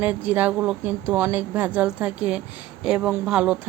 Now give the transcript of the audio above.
জিরাগুলো কিন্তু অনেক ভেজাল থাকে এবং ভালো থাকে।